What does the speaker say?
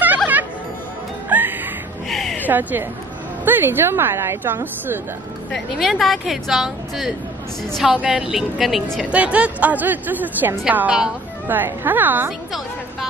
小姐，对，你就买来装饰的。对，里面大家可以装就是纸钞跟零钱。对，这是钱包。钱包。对，很好啊。行走钱包。